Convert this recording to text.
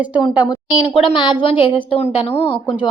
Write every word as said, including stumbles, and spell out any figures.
ఉంటాము. నేను కూడా మాక్సిమం చేసేస్తూ ఉంటాను కొంచెం.